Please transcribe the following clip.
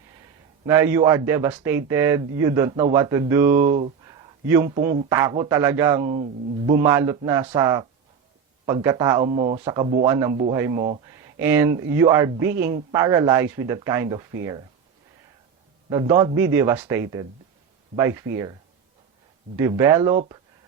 Na you are devastated, you don't know what to do, yung pong takot talagang bumalot na sa pagkatao mo, sa kabuuan ng buhay mo, and you are being paralyzed with that kind of fear. Now, don't be devastated by fear. Develop